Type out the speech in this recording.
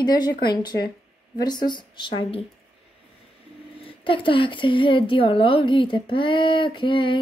Wideo się kończy. Versus Shaggy. Tak, te dialogi, itp., okej.